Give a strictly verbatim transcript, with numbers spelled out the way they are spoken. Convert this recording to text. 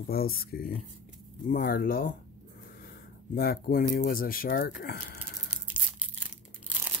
Pavelski. Marleau. Back when he was a Shark.